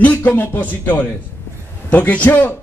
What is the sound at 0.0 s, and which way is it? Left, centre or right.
A man's voice, left.